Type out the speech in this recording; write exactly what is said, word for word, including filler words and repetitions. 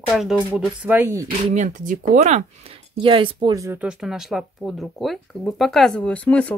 У каждого будут свои элементы декора. Я использую то, что нашла под рукой. Как бы показываю смысл.